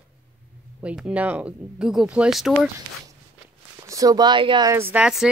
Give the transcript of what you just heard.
Wait, no, Google Play Store. So bye guys, that's it.